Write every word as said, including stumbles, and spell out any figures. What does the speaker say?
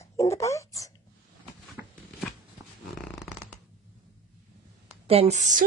In the bat. Then